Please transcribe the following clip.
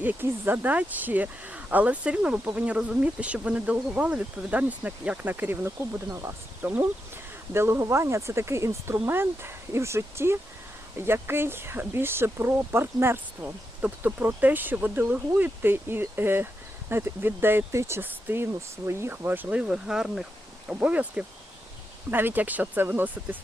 Якісь задачі, але все рівно ви повинні розуміти, щоб ви не делегували, відповідальність як на керівнику буде на вас. Тому делегування — це такий інструмент і в житті, який більше про партнерство, тобто про те, що ви делегуєте і, знаєте, віддаєте частину своїх важливих, гарних обов'язків, навіть якщо це виносити.